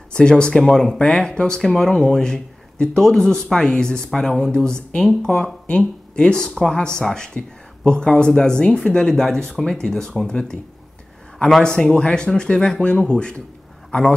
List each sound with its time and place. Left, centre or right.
0.1 s speech: centre
0.9 s speech: left
11.6 s a man's voice: centre